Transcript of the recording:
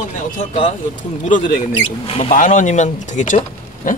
네, 어떡할까? 이거 돈 물어드려야겠네. 이거 뭐 10,000원이면 되겠죠? 예?